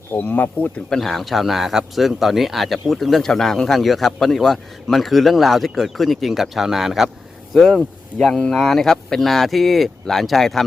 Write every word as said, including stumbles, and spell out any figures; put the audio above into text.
ผมมาพูดถึงปัญหาของชาวนาครับ ซึ่งตอนนี้อาจจะพูดถึงเรื่องชาวนาค่อนข้างเยอะครับเพราะนี่ว่ามันคือเรื่องราวที่เกิดขึ้นจริงๆกับชาวนานะครับ ซึ่งอย่างนานะครับเป็นนาที่หลานชายทำ